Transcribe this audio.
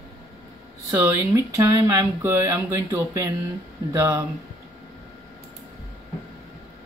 So in meantime, I'm going to open the